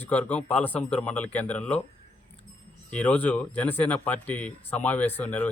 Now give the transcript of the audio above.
నియోజకవర్గం పాలసముద్రం మండల కేంద్రంలో ఈరోజు జనసేన పార్టీ సమావేశం.